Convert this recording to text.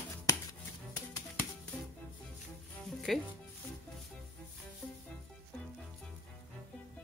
Okay.